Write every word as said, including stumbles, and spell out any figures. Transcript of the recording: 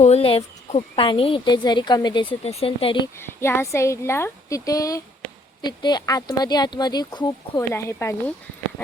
खोल आहे खूप पाणी. इथे जरी कमी दिसत असेल तरी या साईडला तिथे तिथे आतमध्ये आतमध्ये खूप खोल आहे पाणी.